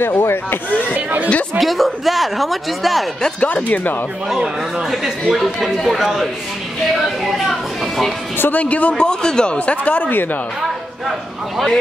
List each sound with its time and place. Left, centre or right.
0.0 s speech: left
0.9 s speech: right
1.6 s speech: centre
3.3 s speech: left
4.4 s speech: centre
6.9 s a sound: centre
8.4 s speech: left
8.9 s speech: centre
9.6 s speech: left